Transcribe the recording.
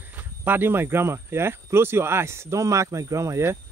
Pardon my grammar, yeah? Close your eyes. Don't mark my grammar, yeah?